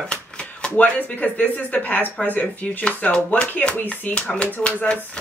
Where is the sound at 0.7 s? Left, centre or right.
Left.